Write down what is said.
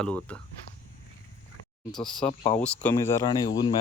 चालू होतं. जसा पाऊस कमी झाला आणि ऊन.